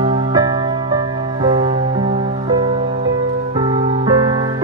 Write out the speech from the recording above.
(no speech)